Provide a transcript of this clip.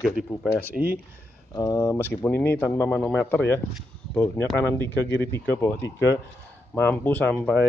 3000 PSI. Meskipun ini tanpa manometer ya, bautnya kanan 3, kiri 3, bawah 3, mampu sampai